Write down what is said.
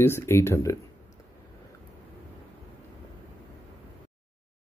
Is 800.